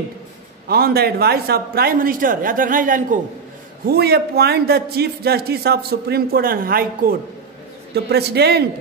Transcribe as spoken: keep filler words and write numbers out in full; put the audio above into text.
On the advice of Prime Minister. याद रखना इस line को। Who appoint the Chief Justice of Supreme Court and High Court? तो president.